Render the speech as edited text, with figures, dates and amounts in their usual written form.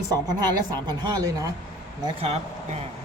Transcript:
2,500 และ 3,500 เลยนะครับ.